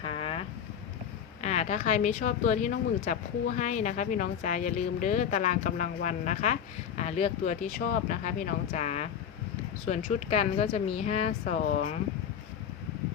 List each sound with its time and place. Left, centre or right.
0.0 s boat: left
1.4 s speech: left